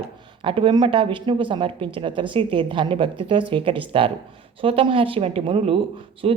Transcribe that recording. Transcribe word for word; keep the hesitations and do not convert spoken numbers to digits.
అటు వెమ్మట విష్ణువుకు సమర్పించిన తులసీ తీర్థాన్ని భక్తితో స్వీకరిస్తారు. సూతమహర్షి వంటి మునులు.